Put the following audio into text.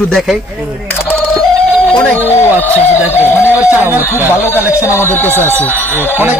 দেখাই অনেক। আচ্ছা আচ্ছা, দেখেন মানে এবার চায়নার খুব ভালো কালেকশন আমাদের কাছে আছে অনেক।